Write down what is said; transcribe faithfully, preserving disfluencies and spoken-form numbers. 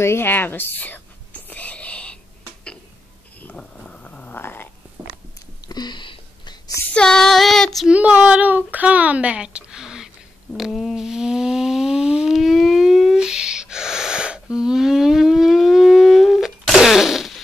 We have a super villain. So it's Mortal Kombat.